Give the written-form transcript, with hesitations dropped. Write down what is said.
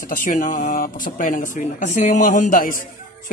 Stasyon ng pag-supply ng gasolina. Kasi yung mga Honda is